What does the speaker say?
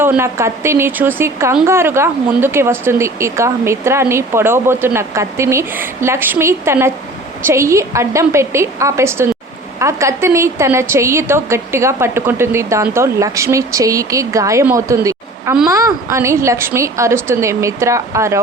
ఉన్న కత్తిని చూసి కంగారుగా ముందుకి వస్తుంది. ఇక మిత్రాన్ని పొడవబోతున్న కత్తిని లక్ష్మి తన చెయ్యి అడ్డం పెట్టి ఆపేస్తుంది. ఆ కత్తిని తన చెయ్యితో గట్టిగా పట్టుకుంటుంది. దాంతో లక్ష్మి చెయ్యికి గాయమవుతుంది. అమ్మా అని లక్ష్మి అరుస్తుంది. మిత్ర ఆ